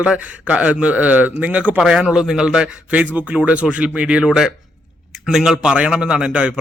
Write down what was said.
നിങ്ങൾക്ക് പറയാനുള്ളത് നിങ്ങളുടെ ഫേസ്ബുക്കിലൂടെ സോഷ്യൽ മീഡിയയിലൂടെ നിങ്ങൾ പറയണമെന്നാണ് എൻ്റെ അഭിപ്രായം.